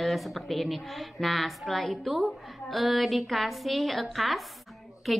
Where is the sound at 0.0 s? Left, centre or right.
Centre.